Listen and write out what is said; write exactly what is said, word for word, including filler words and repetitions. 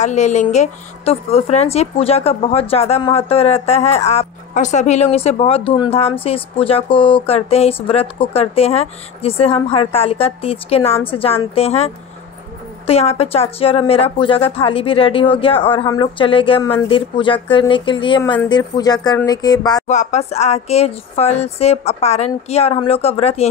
ले लेंगे। तो फ्रेंड्स, ये पूजा का बहुत ज़्यादा महत्व रहता है। आप और सभी लोग इसे बहुत धूमधाम से इस पूजा को करते हैं, इस व्रत को करते हैं, जिसे हम हरतालिका तीज के नाम से जानते हैं। तो यहाँ पे चाची और मेरा पूजा का थाली भी रेडी हो गया और हम लोग चले गए मंदिर पूजा करने के लिए। मंदिर पूजा करने के बाद वापस आके फल से पारण किया और हम लोग का व्रत यहीं।